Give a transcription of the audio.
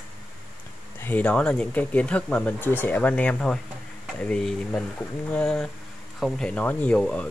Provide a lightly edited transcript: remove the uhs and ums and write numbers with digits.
Thì đó là những cái kiến thức mà mình chia sẻ với anh em thôi, tại vì mình cũng không thể nói nhiều ở.